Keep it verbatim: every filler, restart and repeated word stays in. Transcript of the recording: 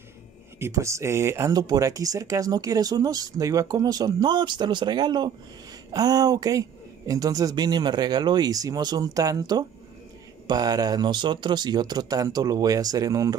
Y pues eh, ando por aquí cerca, ¿no quieres unos? Le digo, ¿cómo son? No, pues te los regalo. Ah, ok. Entonces vino y me regaló y hicimos un tanto para nosotros y otro tanto lo voy a hacer en un